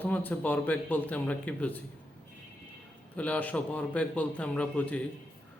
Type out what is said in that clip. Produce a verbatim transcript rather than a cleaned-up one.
প্রথম হচ্ছে ভরবেগ বলতে আমরা কি বুঝি? তাহলে আসো, ভরবেগ বলতে আমরা বুঝি।